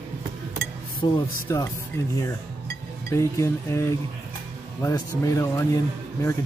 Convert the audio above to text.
Full of stuff in here. Bacon, egg, lettuce, tomato, onion, American.